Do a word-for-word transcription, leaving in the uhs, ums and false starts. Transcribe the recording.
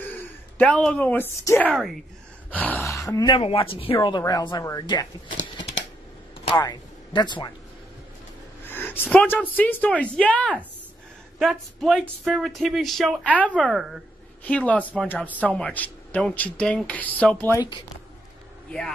That logo was scary. I'm never watching Hero of the Rails ever again. Alright, next one. SpongeBob Sea Stories, yes! That's Blake's favorite T V show ever! He loves SpongeBob so much, don't you think so, Blake? Yeah.